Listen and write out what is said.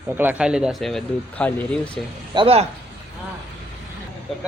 ઢોકળા ખાઈ લીધા છે, હવે દૂધ ખાલી રહ્યું છે. બાબા.